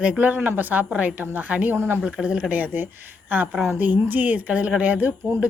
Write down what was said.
ரெகுலராக நம்ம சாப்பிட்ற ஐட்டம் தான். ஹனி ஒன்றும் நம்மளுக்கு கெடுதல் கிடையாது. அப்புறம் வந்து இஞ்சி கெடுதல் கிடையாது, பூண்டு.